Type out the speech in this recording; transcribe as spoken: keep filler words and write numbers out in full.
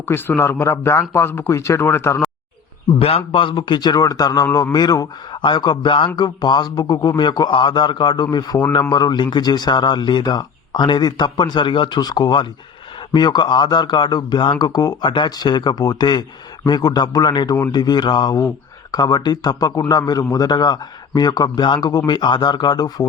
ఇస్తున్నారు. మరి ఆ బ్యాంక్ పాస్బుక్ ఇచ్చేటువంటి తరుణం బ్యాంక్ పాస్బుక్ ఇచ్చేటువంటి తరుణంలో మీరు ఆ యొక్క బ్యాంక్ పాస్బుక్కు మీ యొక్క ఆధార్ కార్డు, మీ phone number link చేశారా లేదా అనేది తప్పనిసరిగా చూసుకోవాలి. మీ యొక్క ఆధార్ కార్డు బ్యాంకుకు అటాచ్ చేయకపోతే మీకు డబ్బులు అనేటువంటివి రావు. కాబట్టి తప్పకుండా మీరు మొదటగా మీ యొక్క బ్యాంకుకు మీ ఆధార్ కార్డు, ఫోన్.